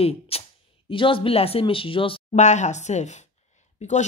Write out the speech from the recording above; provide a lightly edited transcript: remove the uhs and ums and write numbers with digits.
E just be like say make she just kpai herself, because.